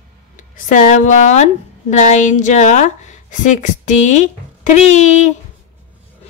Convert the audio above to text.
7 9 ja 63.